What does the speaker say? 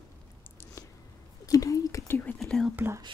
You know, you could do with a little blush.